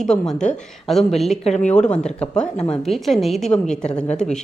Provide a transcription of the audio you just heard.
தீபம் வந்து அதுவும் வெள்ளிக்கிழமையோடு வந்திருக்கப்ப நம்ம வீட்டில் நெய் தீபம் ஏற்றுறதுங்கிறது.